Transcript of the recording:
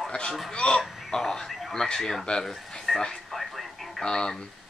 Actually, oh, I'm actually doing better than I thought.